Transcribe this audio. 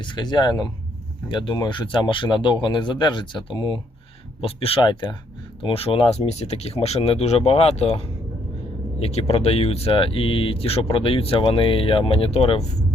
З хазяїном. Я думаю, що ця машина довго не задержиться, тому поспішайте. Тому що у нас в місті таких машин не дуже багато, які продаються. І ті, що продаються, вони, я моніторив.